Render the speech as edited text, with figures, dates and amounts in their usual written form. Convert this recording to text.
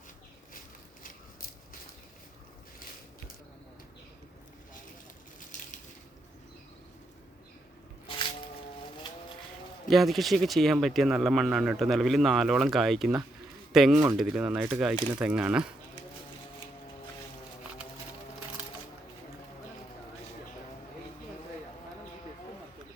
ജാതി കൃഷിയൊക്കെ ചെയ്യാൻ പറ്റിയ നല്ല മണ്ണാണ് കേട്ടോ. നിലവിൽ നാലോളം കായ്ക്കുന്ന തെങ്ങുണ്ട്. ഇതിൽ നന്നായിട്ട് കായ്ക്കുന്ന തെങ്ങാണ്.